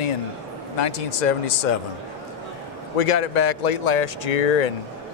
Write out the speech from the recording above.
In 1977. We got it back late last year and